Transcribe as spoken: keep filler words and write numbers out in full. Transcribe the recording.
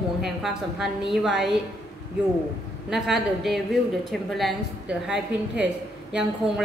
ห่วงแห่งความสัมพันธ์นี้ไว้อยู่นะคะ The Devil The Temperance The High Priestess ยังคง